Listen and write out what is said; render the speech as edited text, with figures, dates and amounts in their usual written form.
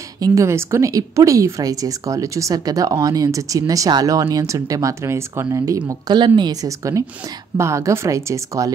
ఇంగువ వేసుకొని ఇప్పుడు ఈ ఫ్రై చేసుకోవాలి. చూసారు కదా, ఆనియన్స్ చిన్న షాలో ఆనియన్స్ ఉంటే మాత్రం వేసుకోండి. ఈ ముక్కలన్నీ వేసేసుకొని బాగా ఫ్రై చేసుకోవాలి.